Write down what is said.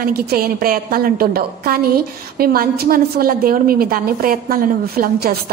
చేయని ప్రయత్నాలు అంటుండవు. కానీ మీ మంచి మనసు వల్ల దేవుడు మీ మీద అన్ని ప్రయత్నాలను విఫలం చేస్తాడు.